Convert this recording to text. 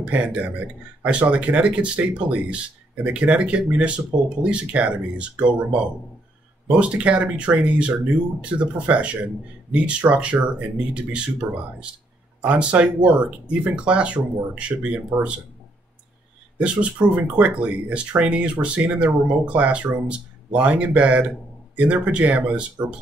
Pandemic, I saw the Connecticut State Police and the Connecticut Municipal Police Academies go remote. Most academy trainees are new to the profession, need structure, and need to be supervised. On-site work, even classroom work, should be in person. This was proven quickly as trainees were seen in their remote classrooms, lying in bed, in their pajamas, or